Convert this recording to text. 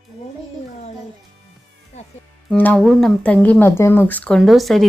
ನಾವು ನಮ್ಮ ತಂಗಿ ಮದುವೆ ಮುಗಿಸ್ಕೊಂಡು ಸರಿ.